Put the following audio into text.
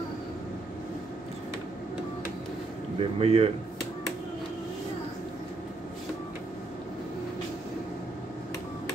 Les meilleurs.